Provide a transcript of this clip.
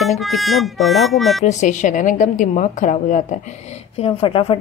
ना, क्योंकि इतना बड़ा वो मेट्रो स्टेशन है ना, एकदम दिमाग ख़राब हो जाता है। फिर हम फटाफट।